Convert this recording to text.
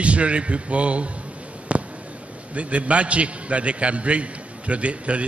Literary people, the magic that they can bring to the